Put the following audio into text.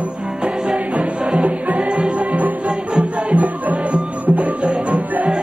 Wyżej, wyżej, wyżej, wyżej, wyżej, wyżej, wyżej, wyżej.